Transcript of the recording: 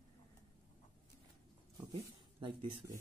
Okay, like this way.